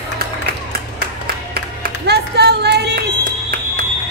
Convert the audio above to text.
Let's go, ladies!